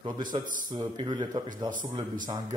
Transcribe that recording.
როდესაც პირველი ეტაპის დასრულების.